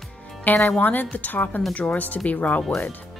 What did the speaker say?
And I wanted the top and the drawers to be raw wood.